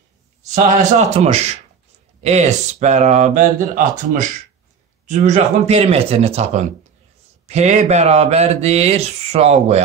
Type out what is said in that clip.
Sahəsi 60. S bərabərdir 60. Düzbucaqlının perimetrini tapın. P bərabərdir, sual qoyaq.